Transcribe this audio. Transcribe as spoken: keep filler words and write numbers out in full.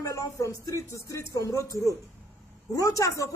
Watermelon from street to street, from road to road. Rochas.